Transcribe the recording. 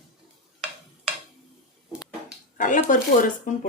கடலைப்பருப்பு 1 ஸ்பூன்.